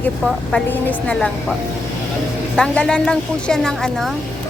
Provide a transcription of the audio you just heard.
Sige po, palinis na lang po. Tanggalan lang po siya ng ano.